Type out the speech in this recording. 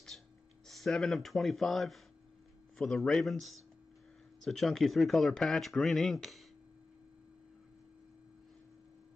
7 of 25 for the Ravens. It's a chunky three-color patch, green ink.